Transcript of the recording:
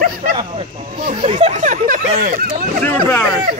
Superpowers.